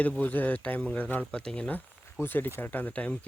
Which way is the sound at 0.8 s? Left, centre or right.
Left.